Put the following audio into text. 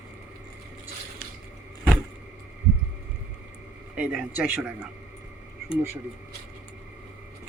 এই দেখেন 400 টাকা, সুন্দর শাড়ি।